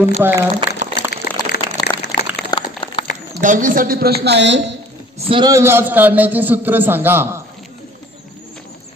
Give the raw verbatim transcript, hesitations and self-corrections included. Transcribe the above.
दोन पाय आर. दहावीसाठी प्रश्न आहे, सरळ व्याज काढण्याचे सूत्र सांगा.